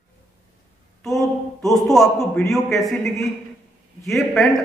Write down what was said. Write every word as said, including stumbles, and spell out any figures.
तो दोस्तों आपको वीडियो कैसी लगी? ये पेंट।